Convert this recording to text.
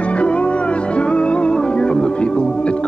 From the people at